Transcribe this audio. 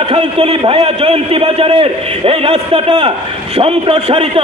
রাখালতলী ভায়া জয়ন্তী বাজারের এই রাস্তাটা সম্প্রসারিত।